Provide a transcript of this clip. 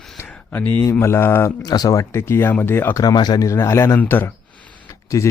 आणि मला असं वाटते की यामध्ये 11 मार्चला निर्णय आल्यानंतर ते जे.